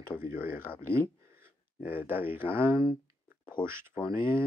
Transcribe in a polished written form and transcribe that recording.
تا ویدیوهای قبلی دقیقا پشتوانه.